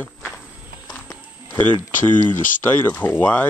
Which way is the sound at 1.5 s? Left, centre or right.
Left.